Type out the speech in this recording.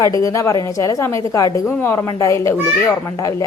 കടുക് എന്നാ പറയുന്നത്. ചില സമയത്ത് കടുകും ഓർമ്മ ഉണ്ടായില്ല, ഉലുവയും ഓർമ്മ ഉണ്ടാവില്ല.